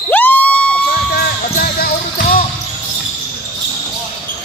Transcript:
Attack that over the top.